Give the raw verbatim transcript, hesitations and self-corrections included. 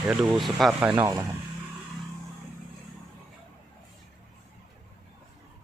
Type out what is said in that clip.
เดี๋ยวดูสภาพภายนอกนะครับ